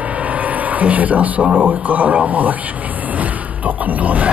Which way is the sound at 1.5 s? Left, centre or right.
Right.